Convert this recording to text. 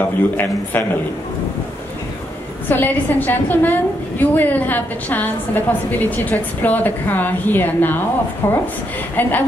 M family. So, ladies and gentlemen, you will have the chance and the possibility to explore the car here now, of course. And I